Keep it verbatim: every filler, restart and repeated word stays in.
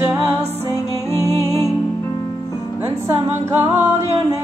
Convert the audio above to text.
Just singing. Then someone called your name.